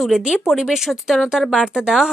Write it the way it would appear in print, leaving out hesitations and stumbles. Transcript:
তুলে দিয়ে পরিবেশ সচেতনতার বার্তা দেওয়া।